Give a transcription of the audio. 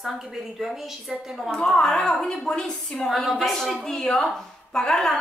Anche per i tuoi amici 7,99. No, raga, quindi è buonissimo. Invece di io pagarla.